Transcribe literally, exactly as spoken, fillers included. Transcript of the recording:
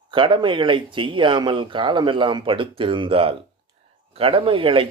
கடமைகளை செய்யாமல் காலமெல்லாம் படுத்திருந்தால், கடமைகளை.